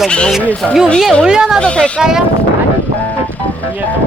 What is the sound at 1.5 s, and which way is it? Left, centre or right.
Speech, centre.